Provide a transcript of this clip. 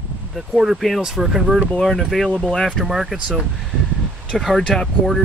The quarter panels for a convertible aren't available aftermarket, so took hardtop quarters.